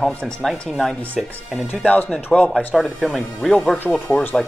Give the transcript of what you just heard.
Home since 1996, and in 2012 I started filming real virtual tours like